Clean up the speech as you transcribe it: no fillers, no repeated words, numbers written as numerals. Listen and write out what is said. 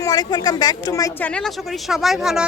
আলাইকুম, welcome back to my channel. আশা করি সবাই ভালো।